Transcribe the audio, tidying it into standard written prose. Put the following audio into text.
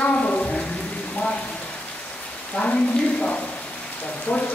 Kauno en limpoak, sang ni limpoak, de Koht.